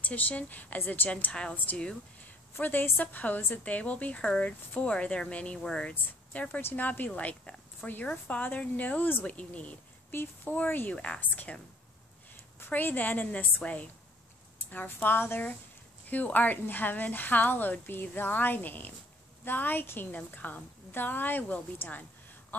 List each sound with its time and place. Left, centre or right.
0.0 s a woman's voice: left
12.5 s a woman's voice: left
22.5 s a sound: left